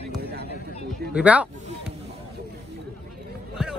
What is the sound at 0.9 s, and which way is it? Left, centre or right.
Speech, centre.